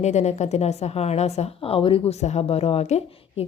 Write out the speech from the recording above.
ಕಂತಿನ ಸಹ ಹಣ ಸಹ ಅವರಿಗೂ ಸಹ ಬರೋ ಹಾಗೆ.